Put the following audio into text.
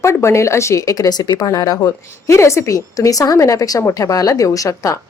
पट बनेल अशी एक रेसिपी पाहणार आहोत. ही रेसिपी तुम्ही 6 महिन्यापेक्षा मोठ्या बाळाला देऊ शकता.